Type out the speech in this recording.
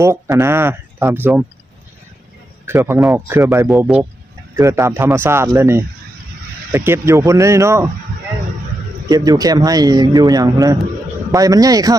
ບົກຫັ້ນນະ ທ່ານຜູ້ຊົມ. ເຄືອຜັກນອກ ເຄືອໃບບົວບົກ ເກີດຕາມທຳມະຊາດເລີຍນີ້. ໄປເກັບຢູ່ພຸ້ນເດ້ເນາະ ເກັບຢູ່ແຄມໄຮ່ຢູ່ຫຍັງພຸ້ນນະ. ໃບມັນໃຫຍ່ຄັ